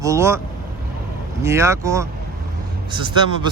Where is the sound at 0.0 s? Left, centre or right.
Centre.